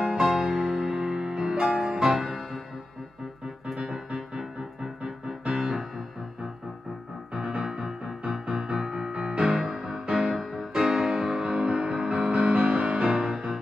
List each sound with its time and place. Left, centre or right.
0.0 s music: centre
3.6 s music: centre
7.3 s music: centre
10.3 s music: centre
11.4 s music: right